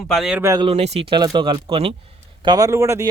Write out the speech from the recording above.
10 air బ్యాగులు ఉన్నాయి సీట్లతో కలుపుకొని. కవర్లు కూడా.